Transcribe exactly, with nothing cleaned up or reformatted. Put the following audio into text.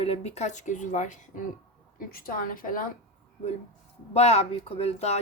Böyle birkaç gözü var. Yani üç tane falan, böyle bayağı büyük o, böyle daha.